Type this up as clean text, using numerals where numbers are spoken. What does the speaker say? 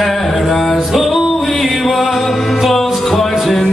As though we were both quite in.